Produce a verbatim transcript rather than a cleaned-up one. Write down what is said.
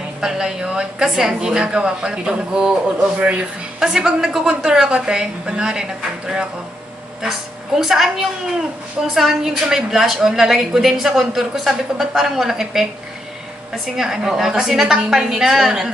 Pala yun. Kasi ang ginagawa ko, You don't go all over your face. Kasi pag nagko-contour ako, te, kunwari nag-contour ako. Tapos, kung saan yung, kung saan yung sa may blush on, lalagay ko din sa contour ko. Sabi ko, ba't parang walang effect? Kasi nga, ano na, kasi, Oo, kasi natakpan na. nagmi-mix, oh.